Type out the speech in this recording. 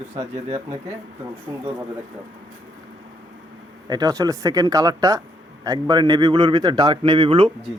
সাজিয়ে দিয়ে আপনাকে, তখন সুন্দরভাবে দেখতে হবে। এটা হচ্ছে সেকেন্ড কালারটা, একবারে নেভি ব্লুর ভিতরে dark navy blue.